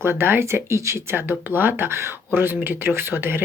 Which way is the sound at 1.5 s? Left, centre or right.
Right.